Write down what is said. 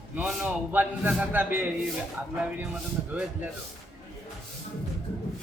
નો નો, ઊભા જ નતા થતા બે. એ આગલા વિડીયોમાં તમે જોઈ જ લેજો.